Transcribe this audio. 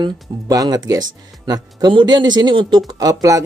banget guys. Nah, kemudian di sini untuk plug.